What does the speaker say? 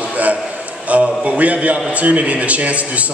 That. But we have the opportunity and the chance to do something.